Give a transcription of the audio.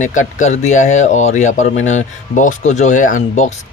Cut कर दिया है और यहाँ पर मैंने बॉक्स को जो है अनबॉक्स।